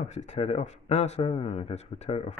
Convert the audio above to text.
Oh, it teared it off. Oh, sorry, okay, so we tear it off.